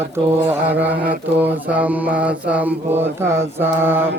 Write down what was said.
โตอะระหะโตสัมมาสัมพุทธัสสะ